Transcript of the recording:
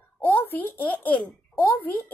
OVAL। OVAL।